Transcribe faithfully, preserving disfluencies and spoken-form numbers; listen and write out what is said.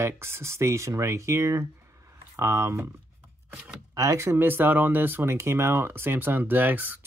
DeX station right here. Um, I actually missed out on this when it came out. Samsung DeX.